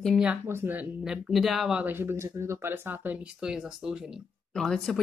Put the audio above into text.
Tím nějak moc nedává, takže bych řekl, že to 50. místo je zasloužený. No a teď se